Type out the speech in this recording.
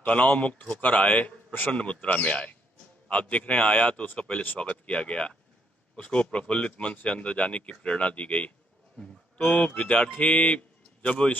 तनाव मुक्त होकर आए, प्रसन्न मुद्रा में आए। आप देख रहे हैं, आया तो उसका पहले स्वागत किया गया, उसको प्रफुल्लित मन से अंदर जाने की प्रेरणा दी गई। तो विद्यार्थी जब।